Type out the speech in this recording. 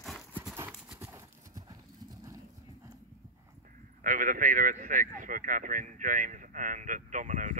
Over the feeder at 6 for Catherine James and Domino.